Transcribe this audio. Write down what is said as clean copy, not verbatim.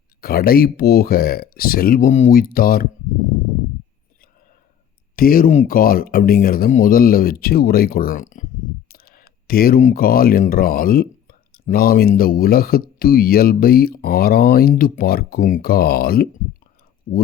கடை போக செல்வம் உய்த்தார். தேரும் கால் அப்படிங்கிறத முதல்ல வச்சு உரை கொள்ளணும். தேரும் கால் என்றால் நாம் இந்த உலகத்து இயல்பை ஆராய்ந்து பார்க்கும் கால்.